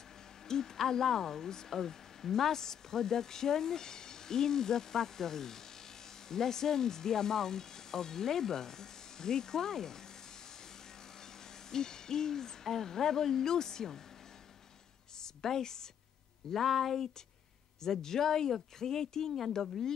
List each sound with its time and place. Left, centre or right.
0.5 s speech: centre
11.7 s speech: centre
15.2 s speech: centre
16.5 s speech: centre
17.8 s speech: centre